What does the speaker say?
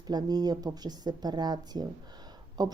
Plamienia poprzez separację.